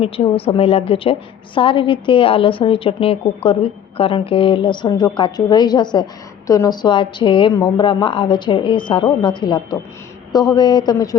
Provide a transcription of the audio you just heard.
જેવો સમય લાગ્યો છે. સારી રીતે આ લસણની ચટણી કૂક કરવી, કારણ કે લસણ જો કાચું રહી જશે તો એનો સ્વાદ છે એ મમરામાં આવે છે, એ સારો નથી લાગતો. તો હવે તમે જોઈ.